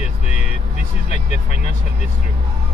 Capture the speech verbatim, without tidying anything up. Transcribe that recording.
Yes, the, this is like the financial district.